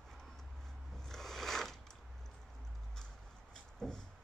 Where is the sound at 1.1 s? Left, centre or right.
Centre.